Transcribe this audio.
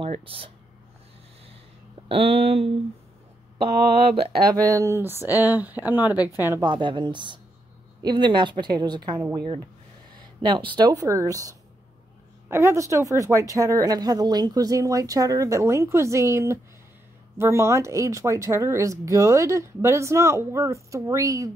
Walmart's. Bob Evans. I'm not a big fan of Bob Evans. Even their mashed potatoes are kind of weird. Now, Stouffer's. I've had the Stouffer's white cheddar, and I've had the Lean Cuisine white cheddar. The Lean Cuisine Vermont aged white cheddar is good, but it's not worth 3.